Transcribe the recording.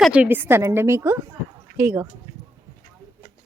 ఇంకా చూపిస్తానండి మీకు. ఇగో.